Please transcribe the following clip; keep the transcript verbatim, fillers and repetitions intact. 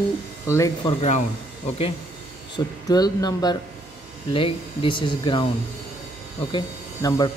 Leg for ground. Okay, so twelve number leg, this is ground. Okay, number.